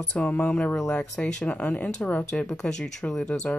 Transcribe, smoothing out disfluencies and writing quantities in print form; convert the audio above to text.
To a moment of relaxation uninterrupted, because you truly deserve.